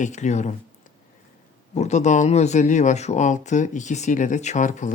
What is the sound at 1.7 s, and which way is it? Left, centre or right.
Speech, left.